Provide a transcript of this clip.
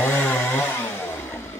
(no speech)